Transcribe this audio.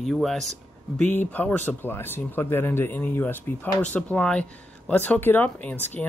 USB power supply. So you can plug that into any USB power supply. Let's hook it up and scan.